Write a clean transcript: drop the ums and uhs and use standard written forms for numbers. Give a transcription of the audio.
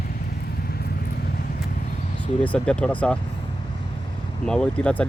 सूर्य सध्या थोडासा मावळतीला चालले.